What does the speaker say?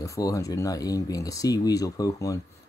419 being a Sea Weasel Pokemon.